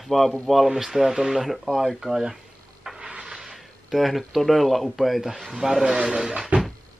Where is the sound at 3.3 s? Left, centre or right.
Centre.